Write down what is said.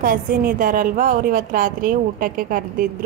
Cousin ಇದ್ದಾರಲ್ವ, ಅವ್ರು ಇವತ್ತು ರಾತ್ರಿ ಊಟಕ್ಕೆ ಕರೆದಿದ್ರು.